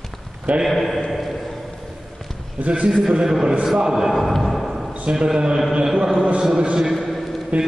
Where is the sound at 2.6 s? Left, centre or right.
Right.